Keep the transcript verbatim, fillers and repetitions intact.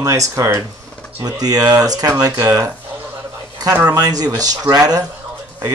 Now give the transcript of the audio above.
Nice card with the uh, it's kind of like a kind of reminds you of a Strata. I